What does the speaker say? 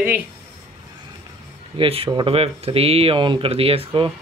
जी। ये short wave 3 on कर दिया इसको।